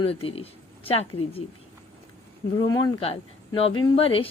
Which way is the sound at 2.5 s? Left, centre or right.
Centre.